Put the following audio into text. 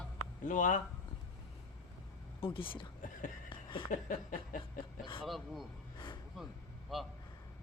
일로 와. 오기 싫어. 가라고. 우선 가.